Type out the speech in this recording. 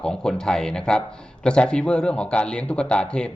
ของคนไทยนะครับ กระแส fever เรื่องของการเลี้ยงตุ๊กตาเทพ